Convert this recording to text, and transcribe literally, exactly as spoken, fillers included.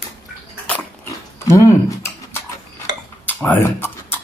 嗯，哎呀。